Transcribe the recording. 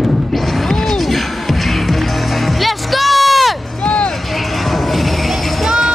Let's go!